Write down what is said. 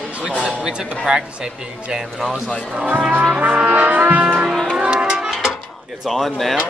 We took the practice AP exam, and I was like... It's on now.